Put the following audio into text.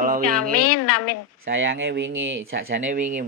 Kalau wingi Amin, amin. Sayange wingi, sakjane wingi.